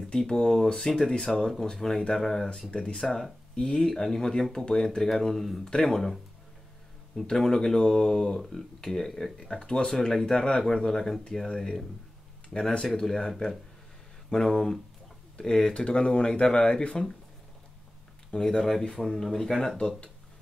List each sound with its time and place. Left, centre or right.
0.3 s speech: centre
7.2 s speech: centre
18.3 s speech: centre
18.6 s speech: centre